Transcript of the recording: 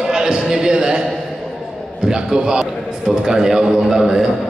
Ależ niewiele brakowało. Spotkanie oglądamy.